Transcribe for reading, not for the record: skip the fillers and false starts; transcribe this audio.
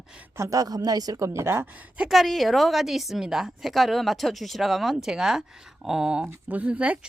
단가가 겁나 있을 겁니다. 색깔이 여러 가지 있습니다. 색깔을 맞춰 주시라고 하면 제가 무슨 색?